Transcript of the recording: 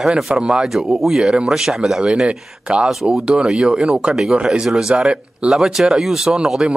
Madaxweyne Farmaajo uu u yeeray murashax madaxweyne, kaas oo uu doonayo inuu ka dhigo ra'iisul wasaare. Laba jeer ayuu soo noqday.